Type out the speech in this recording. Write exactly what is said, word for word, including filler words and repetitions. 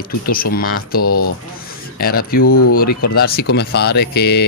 Tutto sommato era più ricordarsi come fare che.